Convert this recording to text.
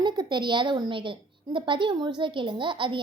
கண்ணுக்கு தெரியாத உண்மைகள். இந்த பதிவு முழுசாக கேளுங்க. அது.